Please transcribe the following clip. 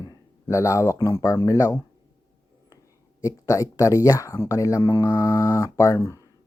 Lalawak ng farm nila oh. Ekta-ektarya ang kanilang mga farm.